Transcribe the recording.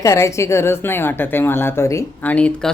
करायची गरज नाही वाटत आहे मला तरी. आणि इतका.